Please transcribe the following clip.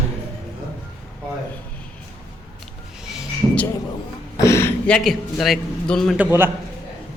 जय बाबा. या की जरा एक 2 मिनटं बोला.